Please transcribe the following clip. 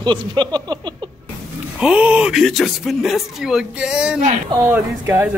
Bro. Oh, he just finessed you again. Oh, these guys are.